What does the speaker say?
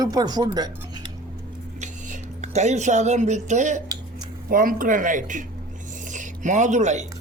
Super food. தயிர் சாதம் with பாம்க்ரனைட் மாதுளை.